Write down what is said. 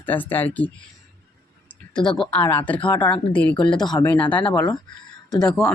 আস্তে আস্তে আর কি। তো দেখো, আর রাতের খাওয়াটা অনেকটা দেরি করলে তো হবেই না, তাই না বলো? তো দেখো।